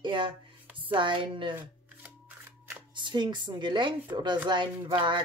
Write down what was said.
Er seine Sphinxen gelenkt oder seinen Wagen.